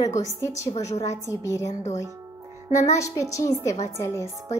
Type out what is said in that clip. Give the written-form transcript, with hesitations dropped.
Îndrăgostit și vă jurați iubire în doi. Nănași pe cinste v-ați ales,